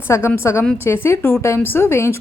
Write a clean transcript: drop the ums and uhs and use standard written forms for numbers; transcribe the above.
సగం సగం చేసి 2 టైమ్స్ వేయించు.